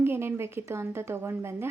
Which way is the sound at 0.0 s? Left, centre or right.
Right.